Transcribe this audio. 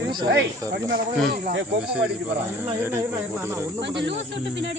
Message கொடுத்தாருல, message இப்போ தான் ஏடி போட்டுக்கிறாரு. கொஞ்சம் லூஸ் விட்டு பின்னாடி.